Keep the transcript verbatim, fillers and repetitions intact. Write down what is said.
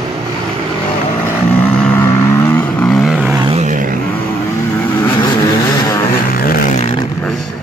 (no speech)